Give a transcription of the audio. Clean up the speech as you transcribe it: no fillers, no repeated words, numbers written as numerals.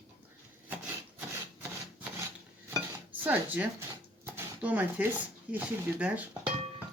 Sadece domates, yeşil biber.